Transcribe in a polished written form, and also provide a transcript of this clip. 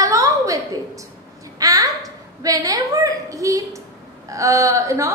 Along with it. And whenever he